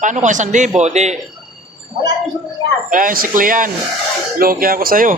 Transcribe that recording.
Paano kung 1,000? Di, Wala rin sukliyan. Kaya yung sikliyan. Lugi ako sa'yo.